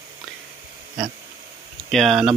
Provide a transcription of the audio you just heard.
Yan. Kaya.